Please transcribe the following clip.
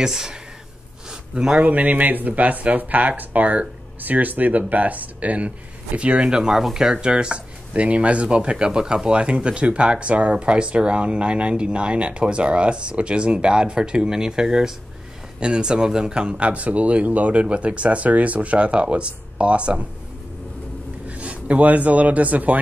The Marvel Minimates, the best of packs, are seriously the best, and if you're into Marvel characters, then you might as well pick up a couple. I think the two packs are priced around $9.99 at Toys R Us, which isn't bad for two minifigures. And then some of them come absolutely loaded with accessories, which I thought was awesome. It was a little disappointing.